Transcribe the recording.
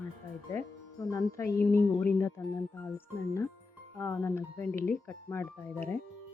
ಮಾಡ್ತಾಯಿದ್ದೆ. ಸೊ ನಂತರ ಈವ್ನಿಂಗ್ ಊರಿಂದ ತಂದಂಥ ಹಲಸಿನ ಹಣ್ಣನ್ನ ನನ್ನ ಹಸ್ಬೆಂಡ್ ಇಲ್ಲಿ ಕಟ್ ಮಾಡ್ತಾ ಇದ್ದಾರೆ.